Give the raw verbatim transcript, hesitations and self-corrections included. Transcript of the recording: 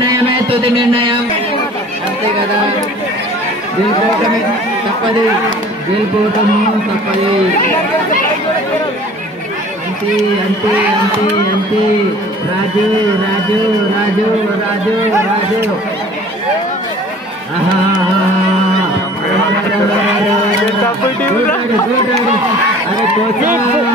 నిర్ణయమే తుది నిర్ణయం అంతే కదా. గెలుపోటమి తప్పది, గెలుపోటము తప్పది. అంతే అంతే అంతే అంతే. రాజు రాజు రాజు రాజు రాజు. ఆహా, అరే.